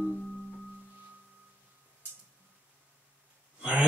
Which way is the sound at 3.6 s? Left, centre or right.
Right.